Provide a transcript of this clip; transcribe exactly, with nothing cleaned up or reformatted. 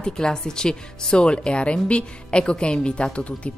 Classici soul e R and B, ecco che ha invitato tutti i